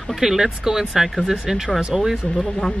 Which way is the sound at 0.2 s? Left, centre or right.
Centre.